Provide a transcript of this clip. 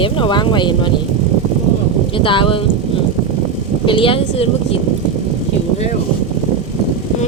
มันเอาวางไว้เห็นบ่นี่ ยายตาเบิ่ง ไปเลี้ยงซื่อๆบ่กิน หิวแล้ว